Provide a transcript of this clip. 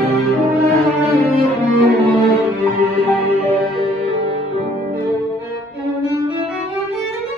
(no speech)